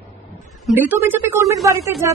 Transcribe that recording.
মৃত বিজেপি কর্মীর বাড়িতে।